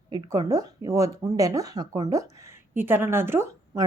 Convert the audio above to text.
ಇಟ್ಕೊಂಡು ಉಂಡೆನ ಹಾಕ್ಕೊಂಡು ಈ ಥರನಾದರೂ.